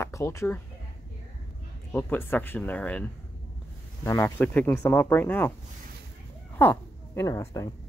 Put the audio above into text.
Culture? Look what section they're in. And I'm actually picking some up right now. Huh, interesting.